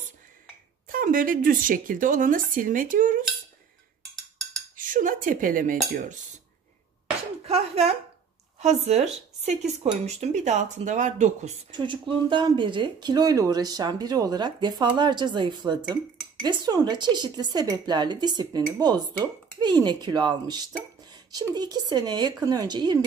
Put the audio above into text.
Tam böyle düz şekilde olana silme diyoruz. Şuna tepeleme diyoruz. Şimdi kahvem hazır. 8 koymuştum. Bir de altında var 9. Çocukluğumdan beri kiloyla uğraşan biri olarak defalarca zayıfladım. Ve sonra çeşitli sebeplerle disiplini bozdum ve yine kilo almıştım. Şimdi 2 seneye yakın önce 25